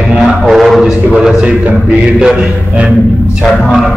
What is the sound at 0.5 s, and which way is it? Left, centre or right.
Music, centre.